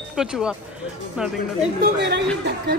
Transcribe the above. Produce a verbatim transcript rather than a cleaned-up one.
कुछ हुआ? Nothing, nothing. एक तो मेरा ये ढक्कन।